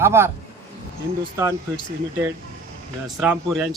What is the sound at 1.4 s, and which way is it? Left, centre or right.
Speech, centre.